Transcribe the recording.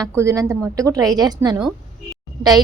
నాకు కుదిరినంత మట్టుకు ట్రై చేస్తున్నాను. డైలీ.